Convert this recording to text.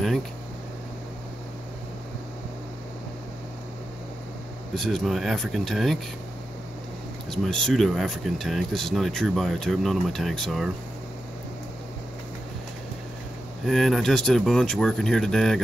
Tank. This is my African tank. This is my pseudo-African tank. This is not a true biotope. None of my tanks are. And I just did a bunch of work in here today. I